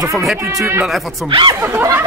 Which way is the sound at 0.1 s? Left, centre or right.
Centre.